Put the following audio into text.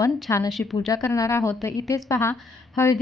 छान अशी पूजा करणार आहोत. तर इथेच पहा, हळदी.